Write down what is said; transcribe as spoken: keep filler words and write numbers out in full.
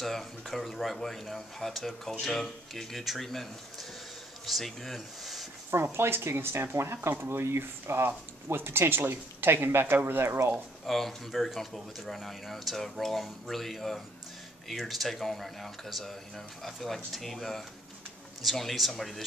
Uh, recover the right way, you know, hot tub, cold tub, get good treatment, and just eat good. From a place kicking standpoint, how comfortable are you uh, with potentially taking back over that role? Um, I'm very comfortable with it right now. You know, it's a role I'm really uh, eager to take on right now because, uh, you know, I feel like the team uh, is gonna need somebody this